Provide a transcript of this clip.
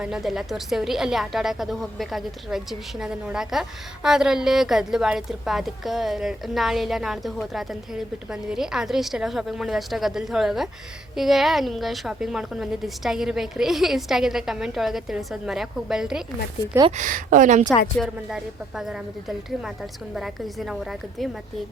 ಅನ್ನೋದೆಲ್ಲ ತೋರಿಸ್ತೇವ್ರಿ. ಅಲ್ಲಿ ಆಟ ಆಡಕ್ಕೆ ಅದು ಹೋಗ್ಬೇಕಾಗಿತ್ತು ರೀ, ಎಕ್ಸಿಬಿಷನ್ ಅದು ನೋಡಾಕ. ಅದರಲ್ಲಿ ಗದ್ದಲ ಭಾಳ ಇತ್ರಪ್ಪ. ಅದಕ್ಕೆ ನಾಳೆ ಇಲ್ಲ ನಾಡ್ದು ಹೋದ್ರಾತಂತ ಹೇಳಿ ಬಿಟ್ಟು ಬಂದ್ವಿ ರೀ. ಆದರೂ ಇಷ್ಟೆಲ್ಲ ಶಾಪಿಂಗ್ ಮಾಡಿದ್ವಿ ಅಷ್ಟೇ ಗದ್ದಲದೊಳಗೆ. ಈಗ ನಿಮ್ಗೆ ಶಾಪಿಂಗ್ ಮಾಡ್ಕೊಂಡು ಬಂದಿದ್ದು ಇಷ್ಟ ಆಗಿರ್ಬೇಕು ರೀ. ಇಷ್ಟ ಆಗಿದ್ರೆ ಕಮೆಂಟ್ ಒಳಗೆ ತಿಳಿಸೋದು ಮರ್ಯಾಕೆ ಹೋಗ್ಬೇಡ್ರಿ. ಮತ್ತೀಗ ನಮ್ಮ ಚಾಚಿಯವ್ರು ಬಂದಾರಿ, ಪಪ್ಪಾಗ ಆರಾಮಿದ್ದಿದ್ದಲ್ರಿ, ಮಾತಾಡ್ಸ್ಕೊಂಡು ಬರಾಕ. ಇಷ್ಟು ದಿನ ಊರಾಗಿದ್ವಿ. ಮತ್ತು ಈಗ.